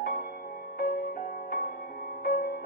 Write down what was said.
(no speech)